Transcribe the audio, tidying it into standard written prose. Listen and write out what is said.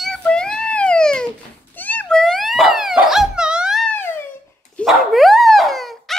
Bear! Bear! Oh my! Bear!